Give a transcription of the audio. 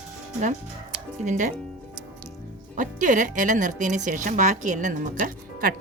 അപ്പം ഇതിന്റെ ഒറ്റയൊരു ഇല നിർത്തിയതിന് ശേഷം ബാക്കിയെല്ലാം നമുക്ക് കട്ട്.